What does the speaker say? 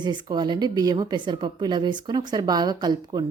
వేసుకోవాలండి. బియ్యము, పెసరపప్పు ఇలా వేసుకొని ఒకసారి బాగా కలుపుకోండి.